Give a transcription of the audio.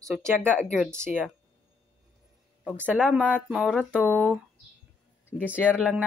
So tiyaga gyud siya. Og salamat, mao ra to. Sige, share lang na.